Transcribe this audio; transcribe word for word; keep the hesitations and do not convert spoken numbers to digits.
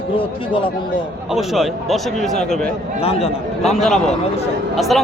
Growth কি গলা কম্ব। অবশ্যই দর্শক বিবেচনা করবে। দাম জানা। দাম জানাবো। আসসালাম।